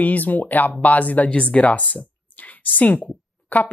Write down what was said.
Egoísmo é a base da desgraça. 5.